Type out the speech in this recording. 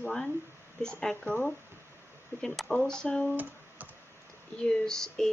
One, this echo. We can also use a